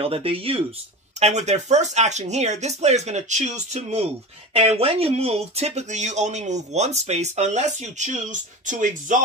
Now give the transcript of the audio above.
That they used. And with their first action here, this player is going to choose to move. And when you move, typically you only move one space unless you choose to exhaust.